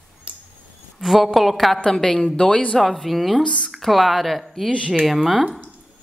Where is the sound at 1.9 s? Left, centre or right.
Centre.